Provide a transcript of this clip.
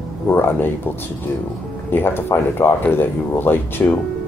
were unable to do. You have to find a doctor that you relate to.